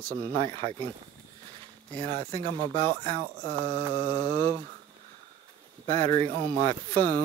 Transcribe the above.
Some night hiking, and I think I'm about out of battery on my phone.